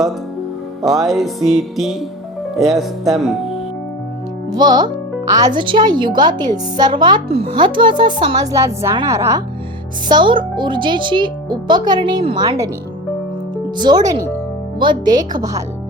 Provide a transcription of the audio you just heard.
ICTSM. व आजच्या युगातील सर्वात महत्त्वाचा समजला जाणारा सौर ऊर्जेची उपकरणे मांडणी, जोडणी व देखभाल.